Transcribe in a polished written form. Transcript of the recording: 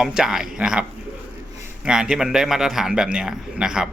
อมจ่ายนะครับ งานที่มันได้มาตรฐานแบบเนี้ยนะครับ